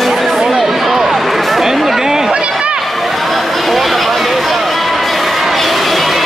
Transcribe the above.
End the game.